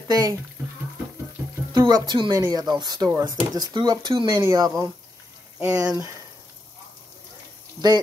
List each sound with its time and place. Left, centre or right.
0.1 s speech: centre
1.7 s speech: centre